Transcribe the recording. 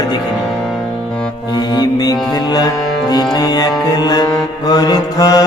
দেখে নিই। এই মেঘলা দিনে একলা ঘরে।